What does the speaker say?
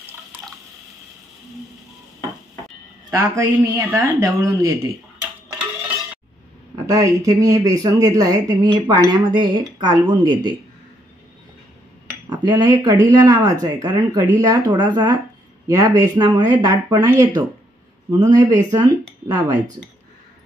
ताकही मी आता ढवळून घेते. आता इथे मी हे बेसन घेतलं आहे, ते मी हे पाण्यामध्ये कालवून घेते. आपल्याला हे कढीला लावायचं आहे, कारण कढीला थोडासा या बेसनामुळे दाटपणा येतो, म्हणून हे बेसन लावायचं.